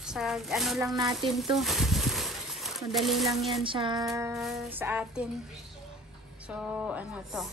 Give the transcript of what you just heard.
Sa ano lang natin to. Madali lang yan sa atin. So, ano to.